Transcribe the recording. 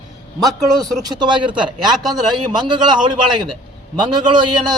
ಮಕ್ಕಳು ಸುರಕ್ಷಿತವಾಗಿರ್ತಾರೆ. ಯಾಕಂದ್ರೆ ಈ ಮಂಗಗಳ ಹಾವಳಿ ಭಾಳ ಆಗಿದೆ. ಮಂಗಗಳು ಏನು.